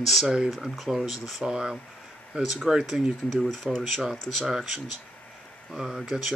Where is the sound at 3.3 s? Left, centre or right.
Centre.